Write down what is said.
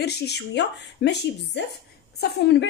غير شي شوية ماشي بزاف صافي. ومن بعد.